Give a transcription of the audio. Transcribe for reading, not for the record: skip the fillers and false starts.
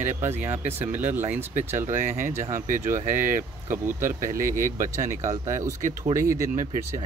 मेरे पास यहाँ पे सिमिलर लाइंस पे चल रहे हैं, जहाँ पे जो है कबूतर पहले एक बच्चा निकालता है, उसके थोड़े ही दिन में फिर से।